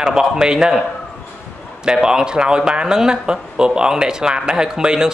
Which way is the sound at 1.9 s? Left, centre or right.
Centre.